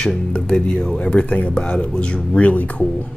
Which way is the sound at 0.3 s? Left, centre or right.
Centre.